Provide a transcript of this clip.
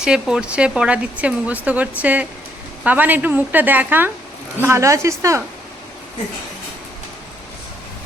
পড়ছে, পড়া দিচ্ছে, মুখস্থ করছে। বাবা না, একটু মুখটা দেখা, ভালো আছিস তো?